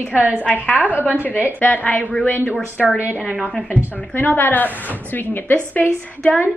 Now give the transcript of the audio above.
because I have a bunch of it that I ruined or started and I'm not gonna finish. So I'm gonna clean all that up so we can get this space done.